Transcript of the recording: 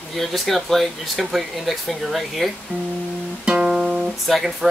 You're just gonna put your index finger right here, second fret.